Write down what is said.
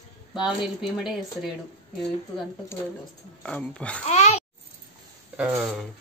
బాగా నీళ్ళు పీమడే వేస్తలేడు, ఇప్పుడు కనుక కూరలు వస్తాం. అబ్బా.